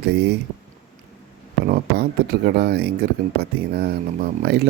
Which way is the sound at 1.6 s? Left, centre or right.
Right.